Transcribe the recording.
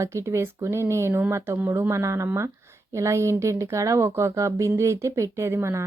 Bucket వేసుకుని నేను, మా తమ్ముడు, మా నానమ్మ ఇలా ఇంటింటి కాడ ఒక్కొక్క బిందె అయితే పెట్టేది మా నాన్న.